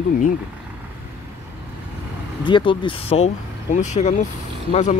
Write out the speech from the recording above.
Domingo. Dia todo de sol. Quando chega no mais ou